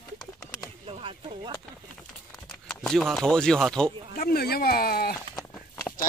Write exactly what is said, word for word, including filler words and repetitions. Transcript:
Diêu hạ thổ, diêu hạ thổ. Lắm rồi nhưng mà.